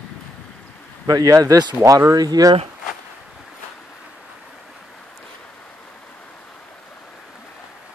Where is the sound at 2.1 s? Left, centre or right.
Right.